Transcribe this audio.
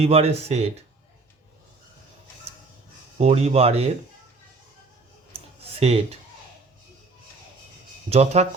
পরিবারের সেট যথাক্রমে।